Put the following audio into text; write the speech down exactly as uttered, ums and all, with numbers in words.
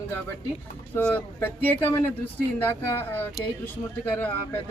కాబట్టి సో ప్రత్యేకమైన దృష్టి ఇందాక ఆ, కె కృష్ణమూర్తి గారు ఆ పెద్ద.